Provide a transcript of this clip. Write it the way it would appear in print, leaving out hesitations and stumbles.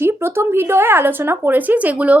প্রথম ভিডিওয়ে আলোচনা করেছি, যেগুলো।